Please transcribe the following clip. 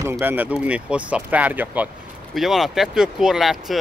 Tudunk benne dugni hosszabb tárgyakat. Ugye van a tetőkorlát.